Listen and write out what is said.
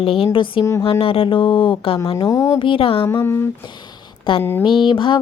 Nrusimha నరలోకమనోభిరామం తన్మే.